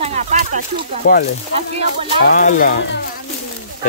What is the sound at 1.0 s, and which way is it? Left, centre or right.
Speech, left.